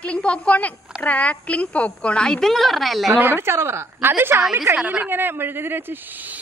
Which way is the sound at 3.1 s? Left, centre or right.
Right.